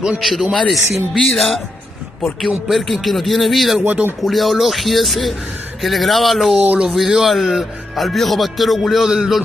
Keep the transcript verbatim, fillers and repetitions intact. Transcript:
Conche tu madre sin vida, porque es un Perkin que no tiene vida, el guatón culiao Logi ese, que le graba lo- los videos al, al viejo pastero culiao del Don.